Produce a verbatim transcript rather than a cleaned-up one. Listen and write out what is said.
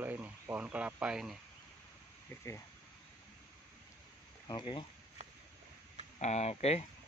Ini pohon kelapa ini. Oke. Oke. Oke.